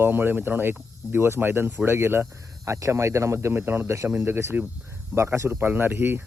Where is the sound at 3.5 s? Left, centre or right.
Right.